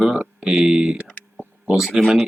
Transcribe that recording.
এই কসলি মানে।